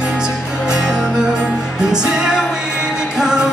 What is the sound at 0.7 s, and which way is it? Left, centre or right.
Music, centre.